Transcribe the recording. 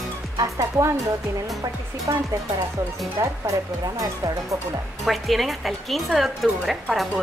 ¿Hasta cuándo tienen los participantes para solicitar para el programa de Startup Popular? Pues tienen hasta el 15 de octubre para poder